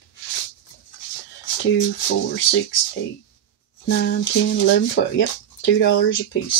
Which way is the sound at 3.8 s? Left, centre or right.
Left.